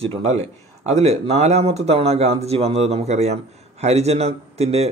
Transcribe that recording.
അല്ലേ? അതിൽ നാലാമത്തെ തവണ ഗാന്ധിജി വന്നത് നമുക്കറിയാം ഹരിജനത്തിന്റെ